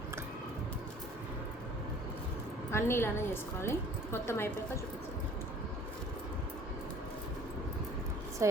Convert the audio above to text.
అన్నీ ఇలానే చేసుకోవాలి. మొత్తం అయిపోయాక చూపిస్తాను. సో.